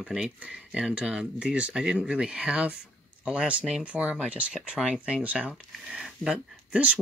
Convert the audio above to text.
And these, I didn't really have a last name for them. I just kept trying things out. But this